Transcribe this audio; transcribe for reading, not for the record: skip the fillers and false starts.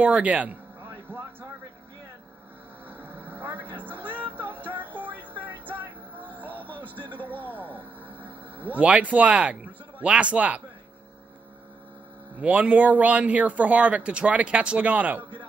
Again. Oh, he blocks Harvick again. Harvick has to lift off turn 4. He's very tight. Almost into the wall. White flag. Last lap. One more run here for Harvick to try to catch Logano.